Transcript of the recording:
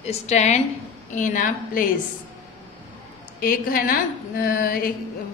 Stand in a place. एक है ना, एक।